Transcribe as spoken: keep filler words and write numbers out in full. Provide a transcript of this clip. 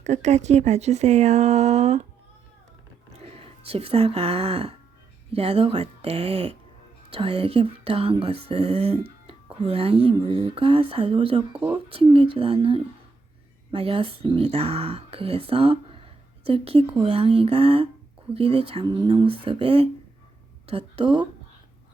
끝까지 봐주세요. 집사가 일하러 갈 때 저에게 부탁한 것은 고양이 물과 사료도 꼭 챙겨주라는 말이었습니다. 그래서 이렇게 고양이가 고기를 잘 먹는 모습에 저도.